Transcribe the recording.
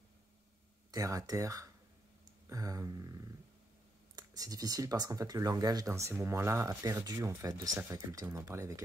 Terre à terre. C'est difficile parce qu'en fait le langage dans ces moments-là a perdu en fait de sa faculté. On en parlait avec